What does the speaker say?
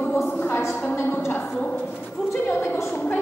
Było słychać pewnego czasu. Twórczynią tego Szumka.